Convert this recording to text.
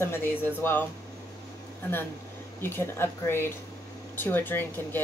Some of these as well. And then you can upgrade to a drink and get.